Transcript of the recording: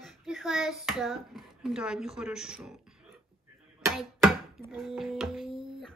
Нехорошо. Да, нехорошо.